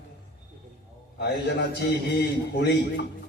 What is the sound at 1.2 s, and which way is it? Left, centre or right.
A man's voice, left.